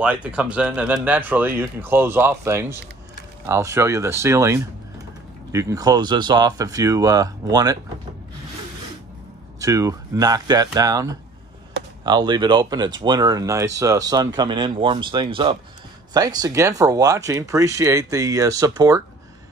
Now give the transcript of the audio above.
Light that comes in, and then naturally you can close off things. I'll show you the ceiling. You can close this off if you want it to knock that down. I'll leave it open. It's winter and nice sun coming in warms things up. Thanks again for watching. Appreciate the support.